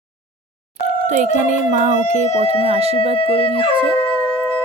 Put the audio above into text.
তো এখানে মা ওকে প্রথমে আশীর্বাদ করে নিচ্ছে।